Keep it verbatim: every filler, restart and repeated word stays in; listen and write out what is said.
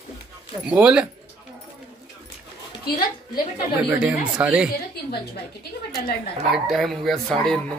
बोल। किरत ले बेटा, बैठे हम सारे। तीन बंच बाइक, ठीक है बेटा, लड़ना। भाई टाइम हो गया साढ़े नौ।